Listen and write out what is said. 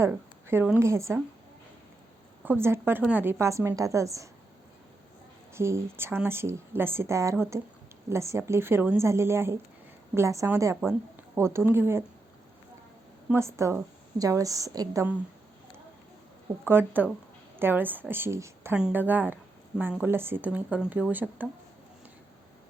फिरवून घ्यायचा. खूप झटपट होणारी, 5 मिनटातच ही छान अशी लस्सी तयार होते. लस्सी आपली फिरवून झालेली आहे. ग्लासामध्ये आपण ओतून घेऊयात. मस्त ज्यावेळेस एकदम उकडतं त्यावेळेस अशी थंडगार मँगो लस्सी तुम्ही करून पिऊ शकता.